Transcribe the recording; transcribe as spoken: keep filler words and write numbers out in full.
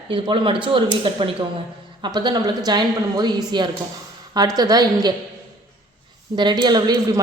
இது போல் மடித்து ஒரு we cut பண்ணிக்கோங்க. அப்போ தான் நம்மளுக்கு ஜாயின் பண்ணும்போது ஈஸியாக இருக்கும். அடுத்ததாக இங்கே இந்த ரெடி அளவுலேயும் இப்படி.